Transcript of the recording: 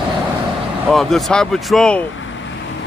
This High Patrol.